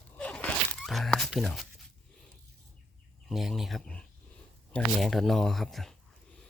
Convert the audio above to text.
ปลาพี่น้อง แหนงนี่ครับ ยอดแหนงถอนนอครับ